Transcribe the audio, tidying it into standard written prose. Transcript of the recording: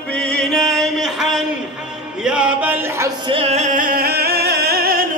بينا محن يا أبا الحسين.